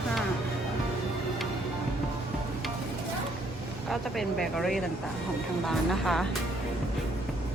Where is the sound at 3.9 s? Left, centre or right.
Centre.